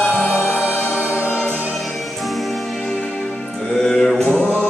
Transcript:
There